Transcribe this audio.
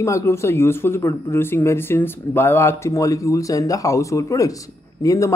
Microbes are useful to producing medicines, bioactive molecules, and the household products. Name the